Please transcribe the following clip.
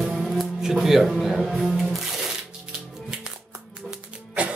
В четверг, наверное.